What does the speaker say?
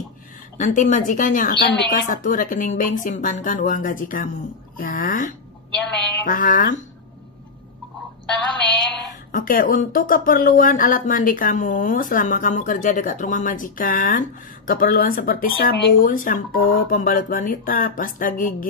Nanti majikan yang akan buka satu rekening bank, simpankan uang gaji kamu, ya. Ya, Mem. Paham? Paham, Mem. Oke, untuk keperluan alat mandi kamu selama kamu kerja dekat rumah majikan, keperluan seperti sabun, shampoo, pembalut wanita, pasta gigi,